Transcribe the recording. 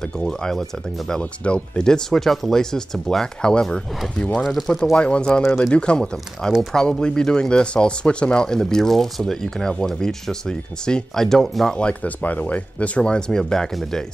The gold eyelets, I think that that looks dope. They did switch out the laces to black. However, if you wanted to put the white ones on there, they do come with them. I will probably be doing this. I'll switch them out in the B-roll so that you can have one of each just so that you can see. I don't not like this, by the way. This reminds me of back in the day.